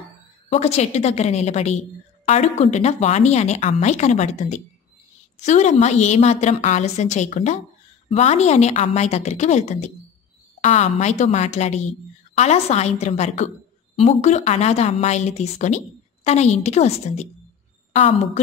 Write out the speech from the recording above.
ఒక చెట్టు దగ్గర నిలబడి అడుక్కుంటున్న వాణి అనే అమ్మాయి కనబడుతుంది. సూరమ్మ ఏమాత్రం ఆలస్యం చేయకుండా వాణి అనే అమ్మాయి దగ్గరికి వెళ్తుంది. ఆ అమ్మాయితో మాట్లాడి అలా సాయంత్రం వరకు ముగ్గురు అనాథ అమ్మాయిల్ని తీసుకొని తన ఇంటికి వస్తుంది. ఆ ముగ్గురు